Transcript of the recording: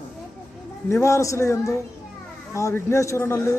ನಿವಾರಿಸಲಿ ಎಂದು ಆ ವಿಘ್ನೇಶ್ವರನಲ್ಲಿ.